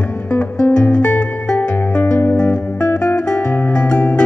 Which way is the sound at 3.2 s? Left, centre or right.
Centre.